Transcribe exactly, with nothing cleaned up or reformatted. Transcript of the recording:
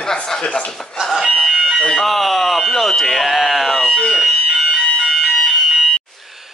Oh, bloody hell.